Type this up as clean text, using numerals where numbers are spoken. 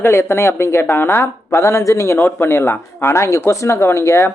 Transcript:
எத்தனை அப்படின்னு கேட்டாங்கன்னா 15 நீங்கள் நோட் பண்ணிடலாம். ஆனால் இங்கே கொஸ்டினை கவனிங்க.